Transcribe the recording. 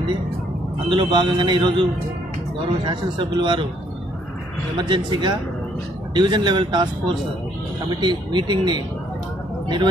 అందులో భాగంగానే ఈరోజు గౌరవ శాసనసభ్యులు వారు ఎమర్జెన్సీగా division level task force committee మీటింగ్ని.